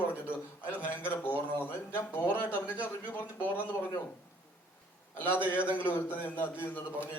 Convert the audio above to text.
പറഞ്ഞിട്ട് അതിൽ ഭയങ്കര ബോറാണ്. ഞാൻ ബോറായിട്ട് അഭിനയിച്ച റിവ്യൂ പറഞ്ഞ് ബോറാന്ന് പറഞ്ഞു. അല്ലാതെ ഏതെങ്കിലും ഒരുത്തനെ എന്നാ നിന്നിട്ട് പറഞ്ഞു.